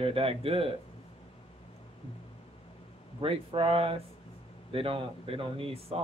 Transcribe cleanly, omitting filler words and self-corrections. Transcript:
They're that good. Great fries. They don't need salt.